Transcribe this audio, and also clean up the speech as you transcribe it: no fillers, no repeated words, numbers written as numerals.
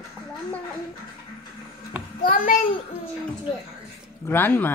Grandma. Grandma. Grandma.